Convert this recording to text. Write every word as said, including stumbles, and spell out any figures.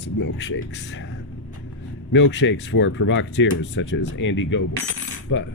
Milkshakes. Milkshakes for provocateurs such as Andy Goebel. But